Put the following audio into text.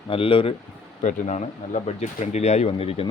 നല്ലൊരു പാറ്റേണാണ്. നല്ല ബഡ്ജറ്റ് ഫ്രണ്ട്ലിയായി വന്നിരിക്കുന്നു.